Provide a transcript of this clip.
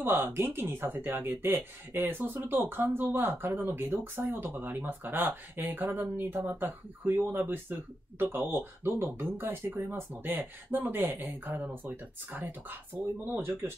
は元気にさせてあげて、そうすると肝臓は体の解毒作用とかがありますから、体に溜まった不要な物質とかをどんどん分解してくれますので、なので、体のそういった疲れとか、そういうものを除去し